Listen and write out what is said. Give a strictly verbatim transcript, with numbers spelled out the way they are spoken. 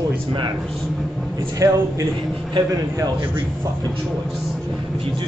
Choice matters. It's hell in heaven and hell every fucking choice. If you do.